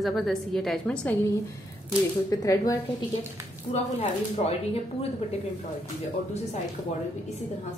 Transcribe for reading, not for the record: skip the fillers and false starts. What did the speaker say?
ज़बरदस्त ये अटैचमेंट्स लगी हुई हैं। ये देखो इस पर थ्रेड वर्क है, ठीक है, पूरा full heavy embroidery है, पूरे दुपट्टे पे एम्ब्रॉयडरी है और दूसरी साइड का बॉर्डर भी इसी तरह।